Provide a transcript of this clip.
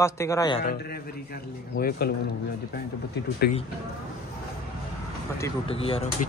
वास्ते करा यार। ड्राइवरी कर लेगा। ओए कलवल हो गया अज, भैन चो बत्ती टुट गई, बत्ती टुट गई यार।